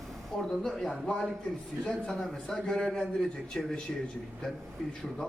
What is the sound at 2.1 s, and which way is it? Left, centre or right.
A man's voice, centre.